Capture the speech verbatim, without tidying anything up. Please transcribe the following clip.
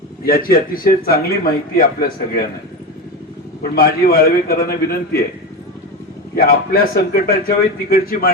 याची अतिशय चांगली माहिती आपल्या सगळ्यांना आहे. पण माझी वाळवेकरांना विनंती आहे की आपल्या संकटाच्या वेळी तिकडची.